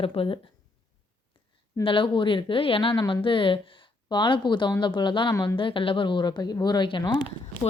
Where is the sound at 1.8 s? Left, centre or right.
Left.